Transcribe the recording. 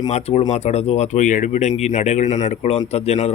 ಮಾತುಗಳು ಮಾತಾಡೋದು ಅಥವಾ ಎಡಬಿಡಂಗಿ ನಡೆಗಳನ್ನ ನಡ್ಕೊಳ್ಳೋ ಅಂಥದ್ದು ಏನಾದರೂ.